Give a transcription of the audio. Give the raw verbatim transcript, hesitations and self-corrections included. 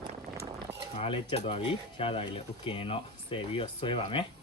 ငါးလည်းကျက်သွားပြီ။ရှားတာကြီးလည်း okay တော့ဆယ်ပြီးတော့ဆွဲပါမယ်။